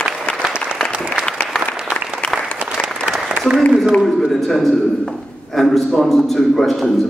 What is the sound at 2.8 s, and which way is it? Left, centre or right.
Applause, centre.